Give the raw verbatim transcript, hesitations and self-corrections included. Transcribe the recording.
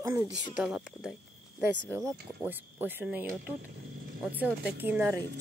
А ну йди сюди, лапку дай. Дай свою лапку. Ось, ось у неї отут. Оце отакий нарив.